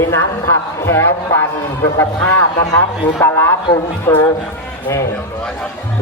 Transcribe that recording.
มีน้ำผักแขวฟันสุขภาพนะครับ มีปลาร้าปรุงสุกนี่